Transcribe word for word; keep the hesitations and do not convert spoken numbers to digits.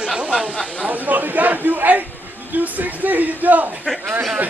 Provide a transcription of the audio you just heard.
You only gotta do eight. You do sixteen, you're done.